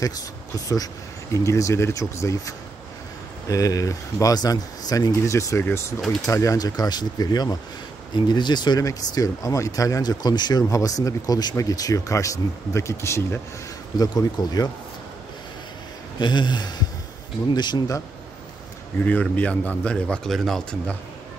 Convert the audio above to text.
Tek kusur İngilizceleri çok zayıf. Bazen sen İngilizce söylüyorsun, o İtalyanca karşılık veriyor ama İngilizce söylemek istiyorum ama İtalyanca konuşuyorum havasında bir konuşma geçiyor karşındaki kişiyle. Bu da komik oluyor. Bunun dışında yürüyorum bir yandan da revakların altında.